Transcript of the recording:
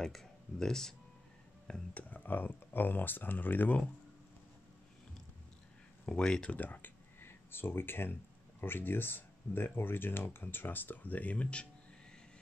Like this, and almost unreadable, way too dark. So we can reduce the original contrast of the image.